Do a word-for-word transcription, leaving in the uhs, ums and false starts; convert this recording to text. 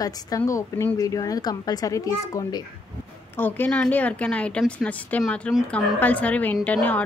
ఖచ్చితంగా opening video అనేది compulsory తీసుకోండి. ఓకేనా అండి? ఎవరికైనా ఐటమ్స్ నచ్చితే మాత్రం కంపల్సరీ వెంటనే.